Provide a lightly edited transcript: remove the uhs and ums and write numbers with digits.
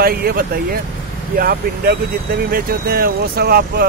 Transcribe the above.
भाई ये बताइए कि आप इंडिया के जितने भी मैच होते हैं वो सब आप